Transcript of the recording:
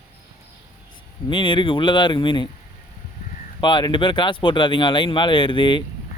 மீன் இருக்குது, உள்ளதாக இருக்குது மீன். பா, ரெண்டு பேரும் கிராஸ் போட்டுறாதீங்க, லைன் மேலே ஏறுது.